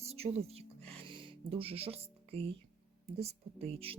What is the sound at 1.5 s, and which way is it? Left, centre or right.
A woman's voice, right.